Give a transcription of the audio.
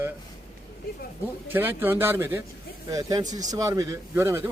Bu çelenk göndermedi. Temsilcisi var mıydı göremedim.